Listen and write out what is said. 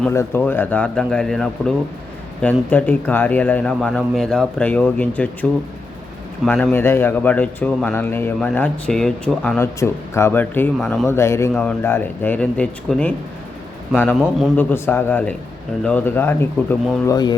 లతో యథార్థంగా వెళ్ళినప్పుడు ఎంతటి కార్యాలైనా మన మీద ప్రయోగించవచ్చు, మన మీద ఎగబడవచ్చు, మనల్ని ఏమైనా చేయొచ్చు, అనొచ్చు. కాబట్టి మనము ధైర్యంగా ఉండాలి. ధైర్యం తెచ్చుకుని మనము ముందుకు సాగాలి. రెండవదిగా నీ కుటుంబంలో.